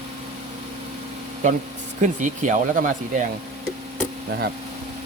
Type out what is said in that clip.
จนขึ้นสีเขียวแล้วก็มาสีแดง นะครับ